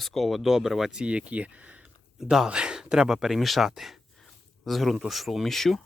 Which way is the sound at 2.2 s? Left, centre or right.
Centre.